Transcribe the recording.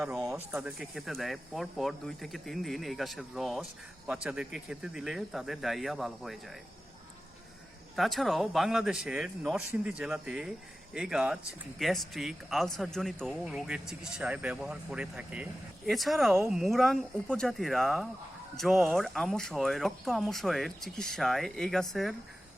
রস তাদেরকে খেতে দেয়। পরপর 2 থেকে 3 দিন এই গাছের রস বাচ্চাদেরকে খেতে দিলে তাদের ডায়রিয়া ভালো হয়ে যায়। তাছাড়াও বাংলাদেশের নরসিংদী জেলাতে এই গাছ গ্যাস্ট্রিক আলসারজনিত রোগের চিকিৎসায় ব্যবহার করে থাকে। এছাড়াও মুরাং উপজাতিরা জ্বর, আমাশয়, রক্ত আমাশয়ের চিকিৎসায় এই গাছের